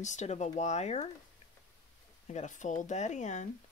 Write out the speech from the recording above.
Instead of a wire, I got to fold that in.